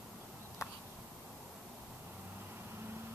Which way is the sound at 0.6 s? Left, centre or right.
Left.